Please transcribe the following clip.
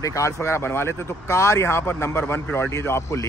अपने कार्ड्स वगैरह बनवा लेते हैं। तो कार यहाँ पर नंबर 1 प्रायोरिटी है जो आपको।